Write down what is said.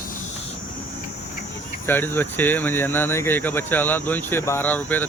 40 बच्चे, म्हणजे यांना नाही का एका बच्च्याला 212 रुपये.